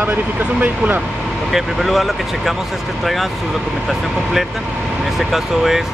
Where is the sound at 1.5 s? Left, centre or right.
Centre.